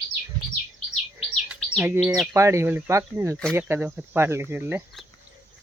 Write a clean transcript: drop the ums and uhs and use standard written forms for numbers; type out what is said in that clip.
હજી એક પાડી ઓલી પાકી ને તો એકાદ વખત પાડી લીધી એટલે.